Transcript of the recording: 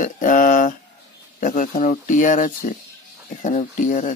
দেখো এখানেও টিআর আছে, এখানেও টিআর।